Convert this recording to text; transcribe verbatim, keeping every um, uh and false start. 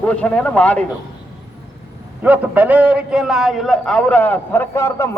ಘೋಷಣೆಯನ್ನು ಮಾಡಿದರು. ಇವತ್ತು ಬೆಲೆ ಏರಿಕೆಯನ್ನ ಇಲ್ಲ ಅವರ ಸರ್ಕಾರದ.